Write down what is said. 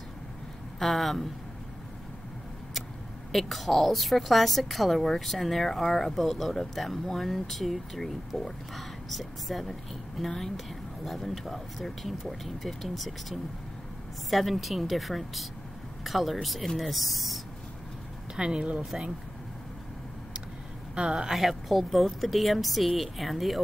It calls for classic Colourworks, and there are a boatload of them. 1, 2, 3, 4, 5, 6, 7, 8, 9, 10, 11, 12, 13, 14, 15, 16, 17 different colors in this tiny little thing. I have pulled both the DMC and the